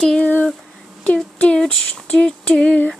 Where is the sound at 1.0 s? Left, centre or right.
Left.